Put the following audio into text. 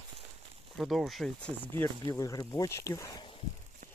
Продовжується збір білих грибочків.